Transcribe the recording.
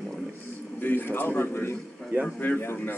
You have to prepare. Yeah? Prepare from now.